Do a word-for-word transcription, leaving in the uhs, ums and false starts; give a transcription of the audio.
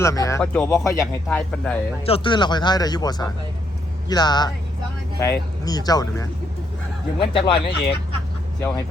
ละแหม่ พ่อโจบ่ค่อยอยากให้ทายปานใด เจ้าตื่นแล้วข่อยทายได้อยู่บ่ซะอีหลา ใช่ นี่เจ้านี่แหม่ ยืมเงินจากร้อยนะเอกเสียวให้